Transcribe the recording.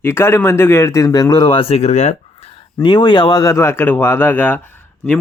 ಈ ಕಡೆ ಮಂದಿಗೆ ಹೇಳ್ತೀನಿ, ಬೆಂಗಳೂರು ವಾಸಿಗರಿಗೆ, ನೀವು ಯಾವಾಗಾದ್ರೂ ಆ ಕಡೆ ಹೋದಾಗ. ನಿಮ್ಮ.